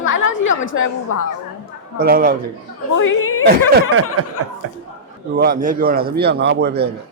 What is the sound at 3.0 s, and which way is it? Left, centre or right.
Speech, left.